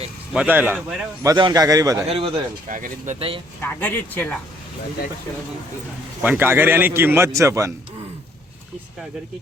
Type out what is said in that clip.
બતાવેલા, બતાવો ને કાગરી બતાય. કાગરી જ બતાવીએ. કાગળિયું જ છે લા. પણ કાગરિયાની કિંમત છે પણ. इस कागज की.